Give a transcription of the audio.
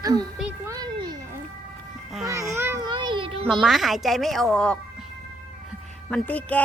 Oh, big one. อ่า One, one, one อยู่ตรงนี้ มาม่าหายใจไม่ออก มันตีแก